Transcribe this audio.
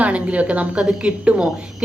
ആണെങ്കിലുമൊക്കെ നമുക്കത് കിട്ടുമോ?